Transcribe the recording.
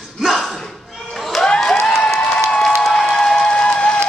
Nothing.